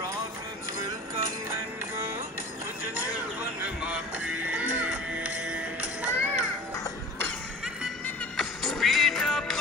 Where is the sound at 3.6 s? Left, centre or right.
Centre.